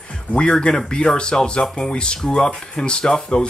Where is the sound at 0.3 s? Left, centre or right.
Left.